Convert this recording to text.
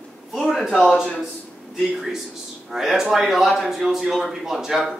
Fluid intelligence decreases. All right, that's why a lot of times you don't see older people on Jeopardy.